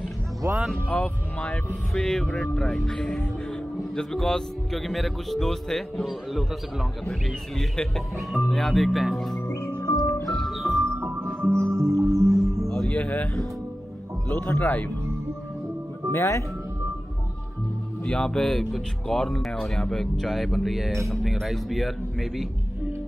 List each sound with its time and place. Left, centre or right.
0.8 s speech: centre
10.2 s music: centre
10.8 s music: right
12.6 s music: centre
13.2 s speech: centre
14.3 s speech: left
16.1 s speech: left
18.0 s speech: centre